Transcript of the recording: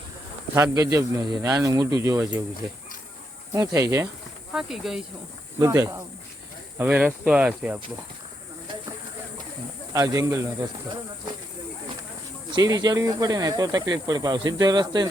થાક ગજબનો છે ને આનું મોટું જોવા જેવું છે. શું થાય છે? થાકી ગઈ છું. બધાય. હવે રસ્તો આ છે આપણો, આ જંગલનો રસ્તો. સીડી ચડવી પડે ને તો તકલીફ પડે, પાછો સીધો રસ્તો.